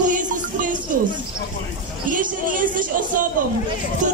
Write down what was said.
Jezus Chrystus. Jeżeli jesteś osobą, która